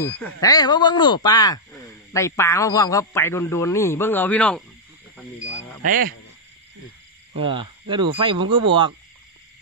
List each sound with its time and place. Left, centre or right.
0.0 s a man's voice: centre
5.1 s wild animals: centre
5.9 s speech: right
7.3 s speech: centre